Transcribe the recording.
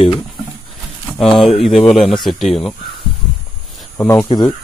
ചെയ്ത് ഇതേപോലെ തന്നെ സെറ്റ് ചെയ്യുന്നു. അപ്പം നമുക്കിത്